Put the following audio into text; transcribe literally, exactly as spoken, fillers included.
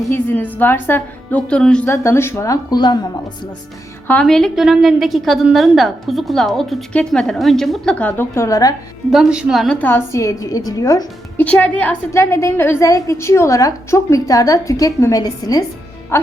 Hiziniz varsa doktorunuza danışmadan kullanmamalısınız. Hamilelik dönemlerindeki kadınların da kuzu kulağı otu tüketmeden önce mutlaka doktorlara danışmalarını tavsiye ediliyor. İçerdiği asitler nedeniyle özellikle çiğ olarak çok miktarda tüketmemelisiniz.